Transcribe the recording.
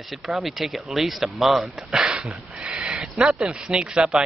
It'd probably take at least a month. Nothing sneaks up on